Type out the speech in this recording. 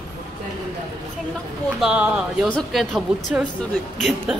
생각보다 6개 다 못 채울 수도 있겠다.